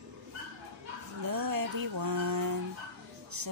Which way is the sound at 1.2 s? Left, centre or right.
Right.